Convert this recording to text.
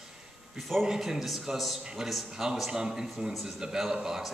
Before we can discuss how Islam influences the ballot box